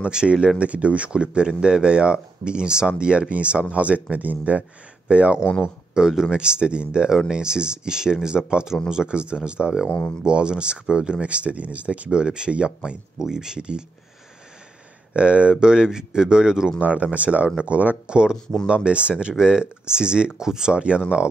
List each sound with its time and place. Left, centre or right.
0.0 s speech: centre
0.6 s speech: right
5.9 s speech: centre
9.8 s speech: left
10.2 s speech: right
12.1 s speech: right
13.2 s speech: centre
15.1 s speech: right
16.8 s speech: right
18.0 s speech: right
20.7 s speech: right